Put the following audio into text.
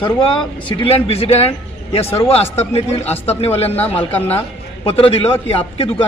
सर्व Cityland, Busyland या सर्व आस्थापनेतील आस्थापनेवाल्यांना, मालकांना पत्र दिलं की आपके दुकान.